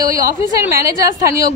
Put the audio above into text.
ওই অফিসের ম্যানেজার স্থানীয়।